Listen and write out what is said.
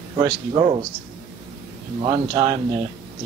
Whiskey both. And one time the